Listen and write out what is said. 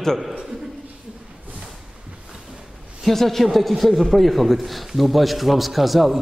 Я зачем такие километры проехал? Говорит, ну, батюшка вам сказал.